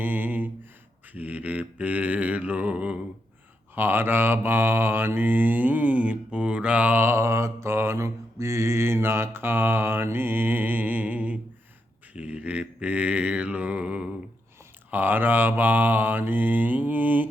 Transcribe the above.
ফিরে পেল হারাবাণী পুরাতন বীণাখানি, ফিরে পেল হারাবাণী।